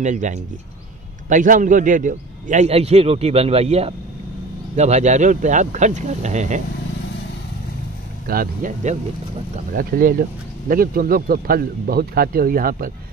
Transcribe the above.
मिल जाएंगी, पैसा उनको दे दो, ऐसी रोटी बनवाइए आप। जब हजारों रुपये आप खर्च कर रहे हैं, कहा भैया जब ये थोड़ा कम रख ले लो, लेकिन तुम लोग तो फल बहुत खाते हो यहाँ पर।